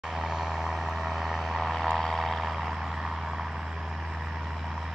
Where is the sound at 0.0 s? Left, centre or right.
Centre.